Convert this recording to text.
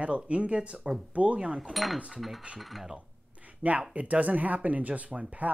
Metal ingots or bullion coins to make sheet metal. Now, it doesn't happen in just one pass.